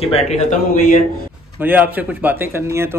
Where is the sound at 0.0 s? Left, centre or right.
Left.